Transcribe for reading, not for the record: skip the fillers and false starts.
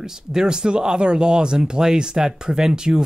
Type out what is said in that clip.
There are still other laws in place that prevent you